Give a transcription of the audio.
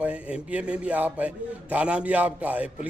हैं, MPA में भी आप हैं, थाना भी आपका है, पुलिस।